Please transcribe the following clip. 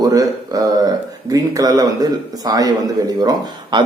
ஒரு கிரீன் கலர்ல வந்து சாயம் வந்து வெளிவரும்.